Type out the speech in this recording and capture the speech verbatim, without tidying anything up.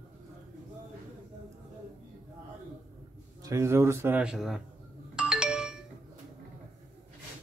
صحیح، زه وروسته راشه ځه.